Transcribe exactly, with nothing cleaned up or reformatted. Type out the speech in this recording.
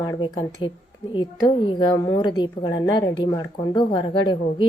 ಮಾಡಬೇಕಂತ ಇತ್ತು. ಈಗ ಮೂರು ದೀಪಗಳನ್ನು ರೆಡಿ ಮಾಡಿಕೊಂಡು ಹೊರಗಡೆ ಹೋಗಿ.